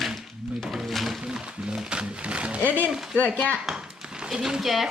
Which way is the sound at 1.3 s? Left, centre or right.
Right.